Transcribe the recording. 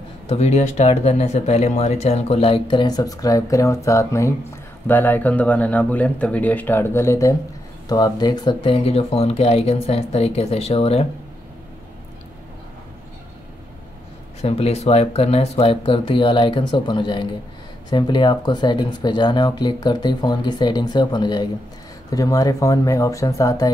तो video start करने से पहले हमारे चैनल को लाइक करें, सब्सक्राइब करें और साथ में ही बेल आइकन दबाना ना भूलें। तो वीडियो स्टार्ट कर लेते हैं। तो आप देख सकते हैं कि जो फ़ोन के आइकन्स हैं इस तरीके से शो हो रहे हैं। सिंपली स्वाइप करना है, स्वाइप करते ही all icons open हो जाएंगे। सिंपली आपको सेटिंग्स पे जाना है और क्लिक करते ही फ़ोन की सेटिंग्स ओपन हो जाएगी। तो जो हमारे फ़ोन में ऑप्शंस आता है।